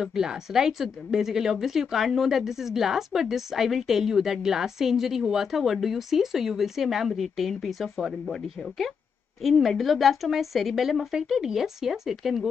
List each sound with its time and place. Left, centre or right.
0.0 s a woman's voice: centre